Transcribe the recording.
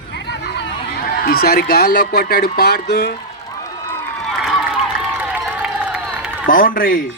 ఈసారి గాల్లో కొట్టాడు పార్థు. బౌండరీ.